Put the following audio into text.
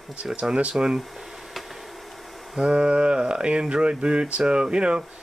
Let's see what's on this one. Android boot. So, you know,